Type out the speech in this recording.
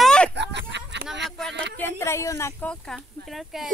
No me acuerdo quién traía una coca. Creo que.